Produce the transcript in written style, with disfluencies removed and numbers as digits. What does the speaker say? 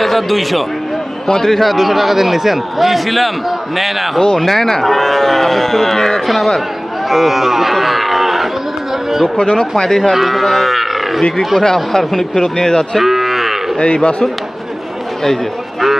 200। 35,200 টাকা দিয়ে নিছেন? দিয়েছিলাম, নেয় না। ও নেয় না, আপনি ফেরত নিয়ে যাচ্ছেন আবার। ও দুঃখজনক, 35,200 টাকা বিক্রি করে আবার উনি ফেরত নিয়ে যাচ্ছেন এই বাছুর। এই যে।